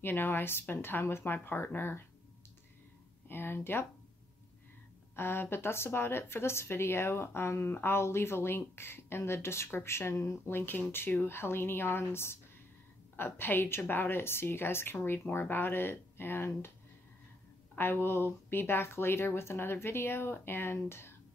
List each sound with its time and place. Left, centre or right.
0.0 s a woman's voice: left
3.3 s a woman's voice: left
5.1 s a woman's voice: left
17.7 s a woman's voice: left